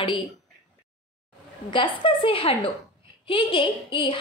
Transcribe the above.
ಮಾಡಿ. ಗಸಗಸೆ ಹಣ್ಣು ಹೀಗೆ ಈ.